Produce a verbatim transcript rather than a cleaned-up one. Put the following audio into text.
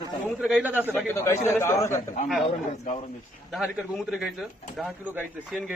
गोमूत्र गाईलाच असतं, बाकी गाईला नसतं. हा. दहा लिटर गोमूत्र घ्यायचं, दहा किलो गाईचं शेण.